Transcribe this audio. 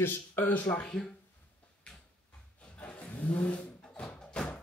Een slagje.